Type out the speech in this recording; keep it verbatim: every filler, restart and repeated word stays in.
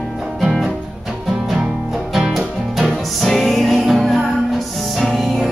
Sailing on the sea.